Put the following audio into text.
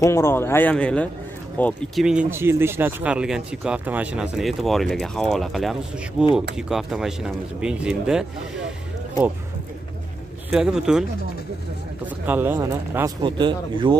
Qo'ng'iroqni ayamanglar. Xo'p, 2000-yilda ishlab chiqarilgan Tico avtomashinasini e'tiboringizga havola qilyapmiz. Ushbu Tico avtomashinamiz benzinda. Xo'p, suyagi butun. Qiziqqanlar mana, расход i yo'q.